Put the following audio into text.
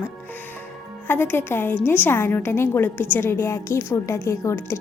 അതൊക്കെ കഴിഞ്ഞ് ഷാനൂട്ടനെയും കുളിപ്പിച്ച് റെഡിയാക്കി ഫുഡൊക്കെ കൊടുത്തിട്ട്.